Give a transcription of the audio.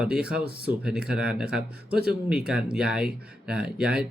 อนที่เข้าสู่แผ่นดินคานาอันนะครับ ก็จะมีการย้าย